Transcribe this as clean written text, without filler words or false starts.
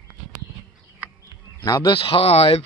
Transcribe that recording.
Now this hive